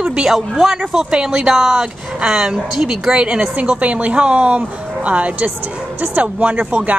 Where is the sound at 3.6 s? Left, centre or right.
Right.